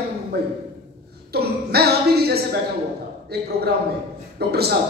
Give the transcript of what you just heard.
मुंबई, तो मैं आप ही की जैसे बैठा हुआ था एक प्रोग्राम में, डॉक्टर साहब।